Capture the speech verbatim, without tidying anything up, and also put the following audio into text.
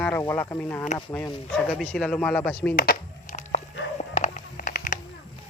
Araw wala kaming nahanap ngayon. Sa gabi sila lumalabas, min.